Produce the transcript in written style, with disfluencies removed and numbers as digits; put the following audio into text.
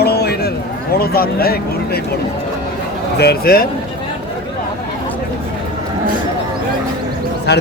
বড়, এটার বড় জাত ভাই, গরুটাই বড়। বুঝতে পারছেন?